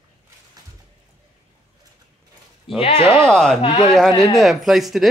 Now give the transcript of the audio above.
Well done. You got your hand in there and placed it